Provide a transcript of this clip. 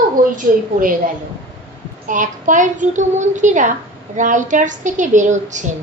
হইচই পড়ে গেল। এক পায়ের জুতো মন্ত্রীরা রাইটার্স থেকে বেরোচ্ছেন।